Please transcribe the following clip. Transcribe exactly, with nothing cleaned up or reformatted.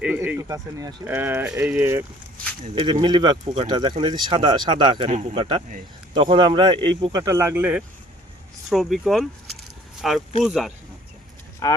এই এই কাছে নিয়ে আসি। আহ, এই যে এই যে মিলিবাগ পোকাটা, দেখুন এই যে সাদা সাদা আকারের পোকাটা, তখন আমরা এই পোকাটা লাগলে শ্রবিকন আর ক্রুজার। আর।